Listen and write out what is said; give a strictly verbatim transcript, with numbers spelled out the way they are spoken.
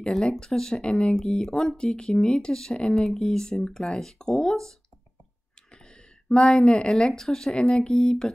Elektrische Energie und die kinetische Energie sind gleich groß. Meine elektrische Energie